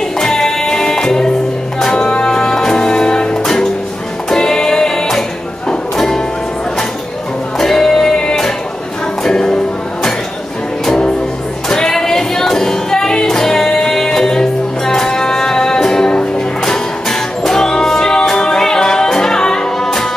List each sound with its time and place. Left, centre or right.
0.2 s music: centre
7.5 s music: centre
11.7 s music: centre